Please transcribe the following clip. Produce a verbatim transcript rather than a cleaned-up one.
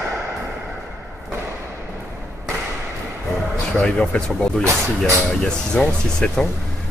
Je suis arrivé en fait sur Bordeaux il y a six, il y a, il y a six ans, six sept ans.